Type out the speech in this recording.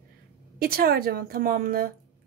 İç harcımın tamamını